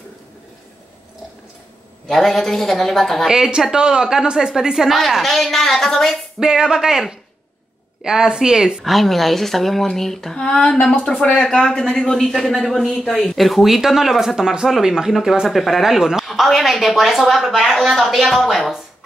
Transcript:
Ya ves, yo te dije que no le iba a cagar. Echa todo, acá no se desperdicia nada. Ay, no hay nada, ¿acaso ves? Ve, va a caer. Así es. Ay, mi nariz está bien bonita. Anda, monstruo fuera de acá, que nariz bonita, que nariz bonita. Y el juguito no lo vas a tomar solo, me imagino que vas a preparar algo, ¿no? Obviamente, por eso voy a preparar una tortilla con huevos.